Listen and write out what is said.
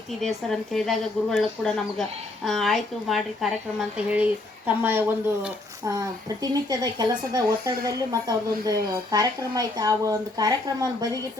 ಇದೆ ಸರ್ ಅಂತ ಹೇಳಿದಾಗ ಗುರುಗಳು ಕೂಡ ನಮ್ಗೆ ಆಯಿತು ಮಾಡಿರಿ ಕಾರ್ಯಕ್ರಮ ಅಂತ ಹೇಳಿ ತಮ್ಮ ಒಂದು ಪ್ರತಿನಿತ್ಯದ ಕೆಲಸದ ಒತ್ತಡದಲ್ಲಿ ಮತ್ತು ಅವ್ರದ್ದೊಂದು ಕಾರ್ಯಕ್ರಮ ಐತೆ, ಆ ಒಂದು ಕಾರ್ಯಕ್ರಮವನ್ನು ಬದಿಗಿಟ್ಟು.